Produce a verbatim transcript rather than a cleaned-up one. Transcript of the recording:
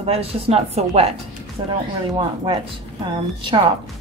So that it's just not so wet. So I don't really want wet um, chop.